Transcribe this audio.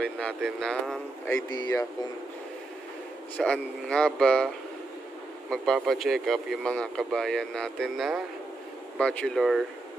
Rin natin ng idea kung saan nga ba magpapa-check up yung mga kabayan natin na bachelor.